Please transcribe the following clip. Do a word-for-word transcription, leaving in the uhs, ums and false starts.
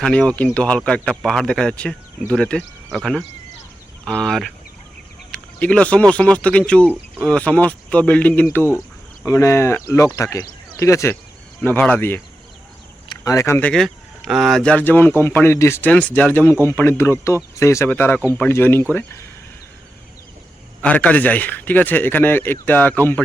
এখানেও কিন্তু হালকা একটা পাহাড় দেখা যাচ্ছে দূরেতে ওখানে। আর এগুলো সম- সমস্ত কিছু আহ, সমস্ত বিল্ডিং কিন্তু মানে লোক থাকে, ঠিক আছে না, ভাড়া দিয়ে। আর এখান থেকে আহ, যার যেমন কোম্পানির ডিস্টেন্স, যার যেমন কোম্পানির দূরত্ব, সেই হিসাবে তারা কোম্পানি জয়েনিং করে আর কাজে যায়, ঠিক আছে। এখানে একটা কোম্পানি।